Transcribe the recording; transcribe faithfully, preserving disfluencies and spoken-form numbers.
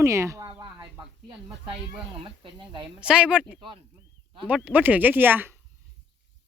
เนี่ย ว่าว่าให้บักเซียนมาใส่เบื้องมันเป็นยังไงมัน ใส่บ่ ต้นมัน บ่บ่ถือจักเทีย